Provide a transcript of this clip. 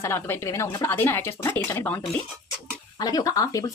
మసాలా అటువంటి ఏమైనా ఉన్నప్పుడు అదైనా యాడ్ చేసుకున్న టేస్ట్ అనేది బాగుంటుంది. అలాగే ఒక హాఫ్ టేబుల్